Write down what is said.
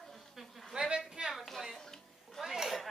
Wave at the camera, twin. Wave.